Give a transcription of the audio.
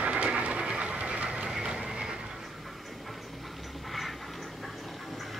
(no speech)